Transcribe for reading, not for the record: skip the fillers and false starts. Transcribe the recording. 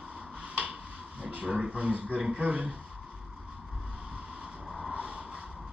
Make sure everything is good and coated.